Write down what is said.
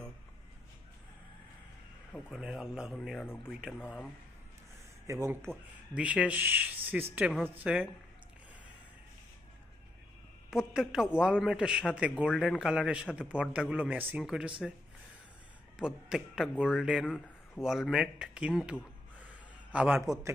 ওখানে আল্লাহর 99টা নাম। এবং বিশেষ সিস্টেম হচ্ছে প্রত্যেকটা ওয়ালমেটের সাথে গোল্ডেন কালারের সাথে পর্দাগুলো ম্যাচিং করেছে, প্রত্যেকটা গোল্ডেন ওয়ালমেট, কিন্তু আবার প্রত্যেক।